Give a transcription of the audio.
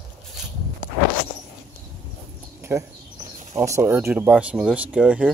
Okay. Also urge you to buy some of this guy here.